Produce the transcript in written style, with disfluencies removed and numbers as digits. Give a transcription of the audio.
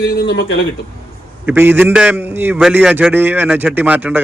ഇതിൽ നിന്ന് നമുക്ക് ഇല കിട്ടും. ഇപ്പം ഇതിന്റെ ഈ വലിയ ചെടി പിന്നെ ചട്ടി മാറ്റേണ്ട.